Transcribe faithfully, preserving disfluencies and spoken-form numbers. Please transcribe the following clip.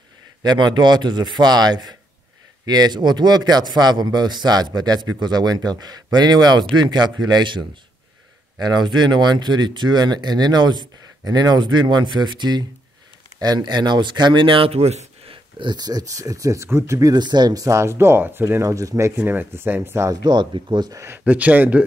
That my dart is a five. Yes, well, it worked out five on both sides, but that's because I went down. But anyway, I was doing calculations, and I was doing the one thirty-two, and, and then I was and then I was doing one fifty, and, and I was coming out with it's it's it's it's good to be the same size dart. So then I was just making them at the same size dart, because the chain the,